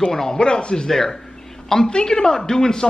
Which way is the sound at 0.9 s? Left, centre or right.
Centre.